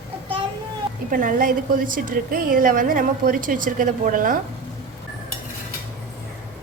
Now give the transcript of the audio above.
இப்போ நல்லா இது கொதிச்சிட்ருக்கு. இதில் வந்து நம்ம பொரித்து வச்சுருக்கதை போடலாம்.